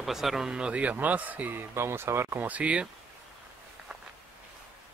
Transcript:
Pasaron unos días más y vamos a ver cómo sigue.